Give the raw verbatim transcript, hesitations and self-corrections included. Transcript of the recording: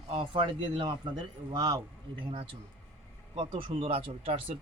Offer দিয়ে দিলাম আপনাদের। ওয়াও, এই দেখেন আঁচল, কত সুন্দর আঁচল, টার্সেল।